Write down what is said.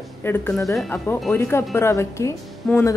എടുക്കുന്നത്. അപ്പോൾ ഒരു കപ്പ് റവയ്ക്ക് 3